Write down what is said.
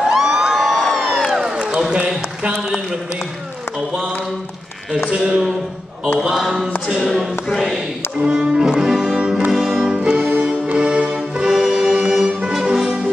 Okay, count it in with me. A 1, a 2, a 1, 2, 3.